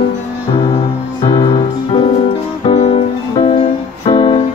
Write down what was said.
(no speech)